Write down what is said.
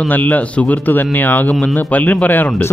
നല്ല സുഹൃത്ത് തന്നെ ആകുമെന്ന് പലരും പറയാറുണ്ട്.